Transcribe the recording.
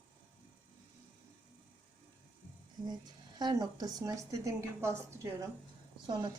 Evet, her noktasına istediğim gibi bastırıyorum. Sonra